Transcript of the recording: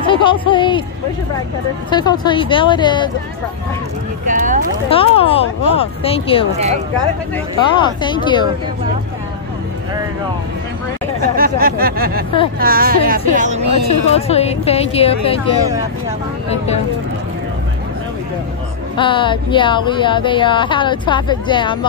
Trick or treat. Where's your bag, Heather? Trick or treat. There it is. There you go. Oh, thank you. Got it? Oh, thank you. There you go. Hi, happy Halloween. Trick or treat. Thank you, thank you. Happy Halloween. Thank you. Yeah, they had a traffic jam.